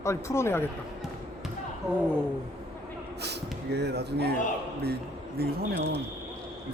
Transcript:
빨리 풀어내야겠다. 오. 이게 나중에 우리 윙 서면.